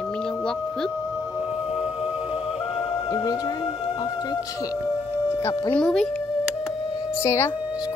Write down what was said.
Mini walkthrough. The Return of the King. The Company movie. Sega.